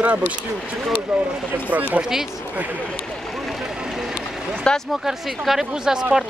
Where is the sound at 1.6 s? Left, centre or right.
Right.